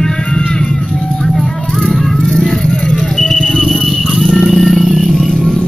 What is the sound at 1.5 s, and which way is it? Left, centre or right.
Music, centre.